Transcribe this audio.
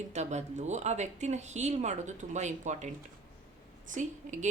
ಬದಲು ಆ ವ್ಯಕ್ತಿನ ಹೀಲ್ ಮಾಡೋದು ತುಂಬ ಇಂಪಾರ್ಟೆಂಟ್. ಸಿ.